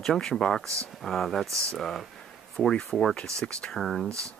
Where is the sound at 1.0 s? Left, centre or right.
Centre.